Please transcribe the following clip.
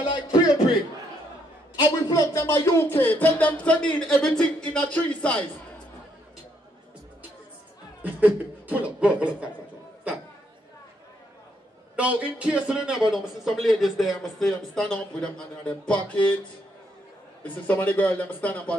Like pre. And we plug them a UK. Tell them send in everything in a tree size. Pull up, go, pull up, stop, stop, stop. Now, in case you never know, I see some ladies there, I see them stand up with them hand in them pocket. I see some of the girls them stand up.